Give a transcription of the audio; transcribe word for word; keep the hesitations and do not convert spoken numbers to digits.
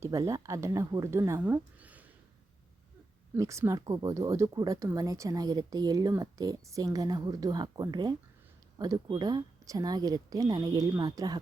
ಅದನ್ನು ಹುರಿದು ನಾವು ಮಿಕ್ಸ್ ಮಾಡ್ಕೋಬೋದು. ಅದು ಕೂಡ ತುಂಬಾ ಚೆನ್ನಾಗಿರುತ್ತೆ. ಎಳ್ಳು ಮತ್ತು ಶೇಂಗಾನ ಹುರಿದು ಹಾಕ್ಕೊಂಡ್ರೆ ಅದು ಕೂಡ ಚೆನ್ನಾಗಿರುತ್ತೆ. ನಾನು ಎಳ್ಳು ಮಾತ್ರ.